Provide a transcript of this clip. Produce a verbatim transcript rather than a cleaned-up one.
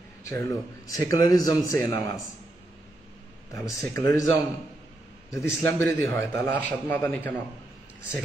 সেটা হলো সেকুলারিজম চেয়ে নামাজ। তাহলে সেকুলারিজম যদি ইসলাম বিরোধী হয়, তাহলে আরশাদ মাদানী কেন?